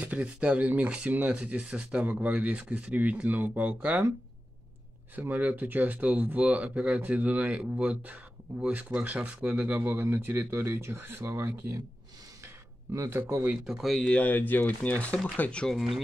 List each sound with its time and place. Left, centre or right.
0.0 s speech: centre
5.1 s speech: right
12.9 s speech: right
13.7 s speech: centre
14.0 s speech: centre
15.7 s speech: centre